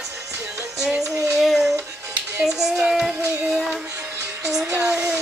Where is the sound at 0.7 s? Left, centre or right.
Centre.